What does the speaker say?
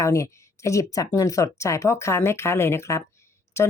เนี่ยจะหยิบจับเงินสดจ่ายพ่อค้าแม่ค้าเลยนะครับ จน